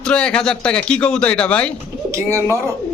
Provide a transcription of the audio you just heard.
মাত্র 1000 টাকা। কি কবুতর এটা ভাই? কিং এর নর।